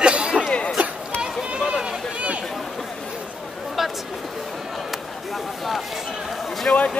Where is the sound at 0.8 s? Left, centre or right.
Right.